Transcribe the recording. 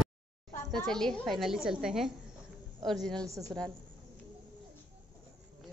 तो चलिए फाइनली चलते हैं ओरिजिनल ससुराल।